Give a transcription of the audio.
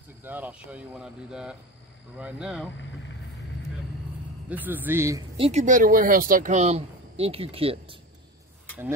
Sticks out, I'll show you when I do that. But right now, this is the incubatorwarehouse.com IncuKit. And